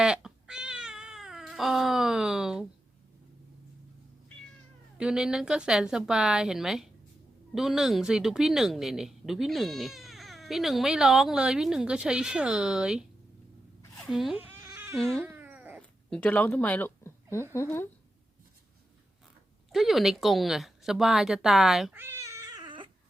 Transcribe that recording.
อ๋อ อยู่ในนั้นก็แสนสบายเห็นไหม ดูหนึ่งสิ ดูพี่หนึ่งนี่นี่ดูพี่หนึ่งนี่ พี่หนึ่งไม่ร้องเลย พี่หนึ่งก็เฉยเฉย หืม หืม หนูจะร้องทำไมลูกหืมหืมหืม ก็อยู่ในกรงอะสบายจะตาย